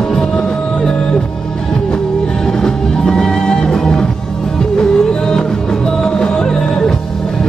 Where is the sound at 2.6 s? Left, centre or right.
Centre.